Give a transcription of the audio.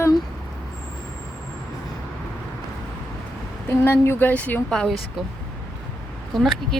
Tingnan nyo guys yung pawis ko. Kung nakikita.